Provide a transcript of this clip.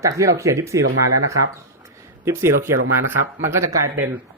จากที่เราเขี่ย diff 4ลงมาแล้วนะครับ diff 4เราเขี่ยลงมานะครับ มันก็จะกลายเป็น